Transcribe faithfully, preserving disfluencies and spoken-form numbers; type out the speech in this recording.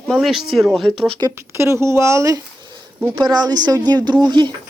Малишці роги трошки підкоригували, бо впиралися одні в другі.